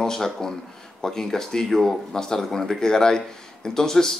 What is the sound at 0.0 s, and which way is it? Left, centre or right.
Speech, centre.